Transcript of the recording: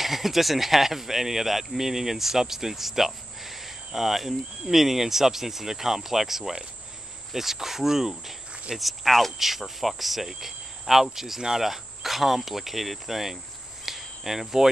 It doesn't have any of that meaning and substance stuff. Meaning and substance in a complex way. It's crude. It's ouch, for fuck's sake. Ouch is not a complicated thing. And avoid.